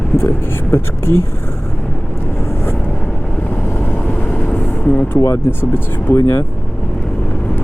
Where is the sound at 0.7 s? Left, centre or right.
Left.